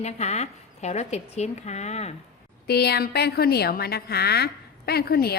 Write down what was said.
นะคะ แถวละ10 ชิ้นค่ะ เตรียมแป้งข้าวเหนียวมานะคะ แป้งข้าวเหนียว